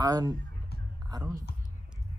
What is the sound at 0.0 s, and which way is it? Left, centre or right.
Speech, centre.